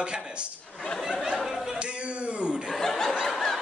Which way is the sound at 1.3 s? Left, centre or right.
Centre.